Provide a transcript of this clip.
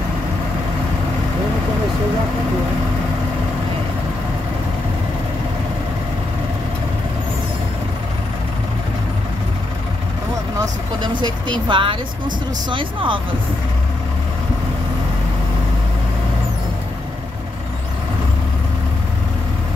Quando começou já acabou, né? É. Então, nós podemos ver que tem várias construções novas.